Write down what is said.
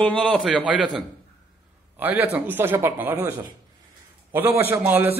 Onları atacağım ayrıca. Ayrıca Ustaş Apartmanı arkadaşlar. Odabaşı Mahallesi.